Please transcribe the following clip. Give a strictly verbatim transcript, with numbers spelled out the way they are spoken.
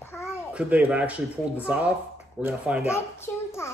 Could they have actually pulled this off? We're gonna find out.